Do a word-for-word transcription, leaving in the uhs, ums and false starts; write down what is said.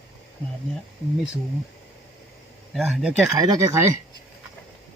ขนาดเนี้ยมันไม่สูง เดี๋ยวเดี๋ยวแก้ไขเดี๋ยวแก้ไข